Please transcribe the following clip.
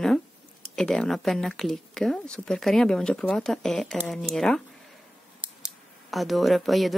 Ed è una penna click super carina, abbiamo già provata, è nera. Adoro, poi adoro.